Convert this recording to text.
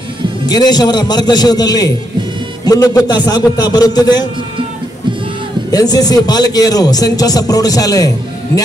ಗಣೇಶ್ ಅವರ ಮಾರ್ಗದರ್ಶನದಲ್ಲಿ ಮುನ್ನುಗ್ಗುತ್ತಾ ಸಾಗುತ್ತಾ ಬರುತ್ತಿದೆ. ಎನ್ಸಿಸಿ ಬಾಲಕಿಯರು ಸೆಂಟ್ ಜೋಸೆಫ್ ಪ್ರೌಢಶಾಲೆ.